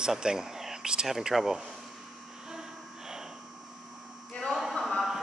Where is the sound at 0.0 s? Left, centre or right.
Centre.